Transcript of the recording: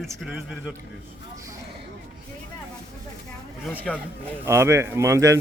3 kilo 100, biri 4 kilo 100. Hocam hoş geldin. Abi mandalina.